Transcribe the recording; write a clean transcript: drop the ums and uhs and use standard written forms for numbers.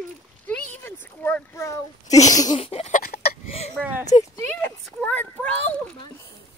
Do you even squirt, bro? Bruh. Do you even squirt, bro?